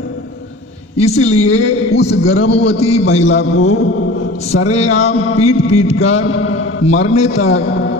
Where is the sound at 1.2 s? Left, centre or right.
Left.